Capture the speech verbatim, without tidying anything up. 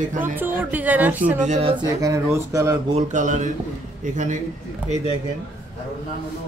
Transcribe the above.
এখানে প্রচুর ডিজাইন আসছে, প্রচুর ডিজাইন আছে। এখানে রোজ কালার, গোল্ড কালারের। এখানে এই দেখেন।